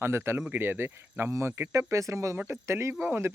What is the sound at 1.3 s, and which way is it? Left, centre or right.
Speech, right.